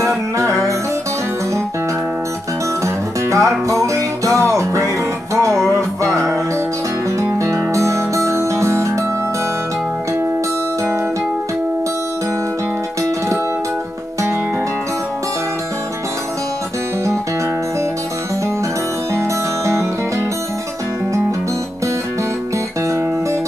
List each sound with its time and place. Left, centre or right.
2.8 s music: right
19.1 s music: right